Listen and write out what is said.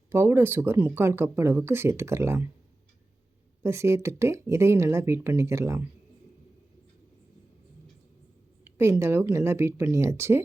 Powder sugar 3/4 cup அளவுக்கு சேர்த்துக்கிறலாம். இப்போ சேர்த்துட்டு இதையும் நல்லா பீட் பண்ணிக்கிறலாம். இப்போ இந்த அளவுக்கு நல்லா பீட் பண்ணியாச்சு.